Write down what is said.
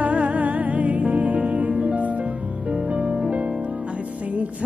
I think.